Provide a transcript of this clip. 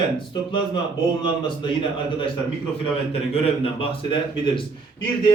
Sitoplazma boğumlanmasında yine arkadaşlar mikrofilamentlerin görevinden bahsedebiliriz. Bir diğer